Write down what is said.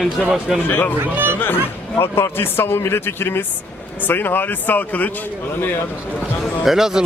İlçe Başkanım. AK Parti İstanbul Milletvekilimiz Sayın Halis Dalkılıç. Elazığ.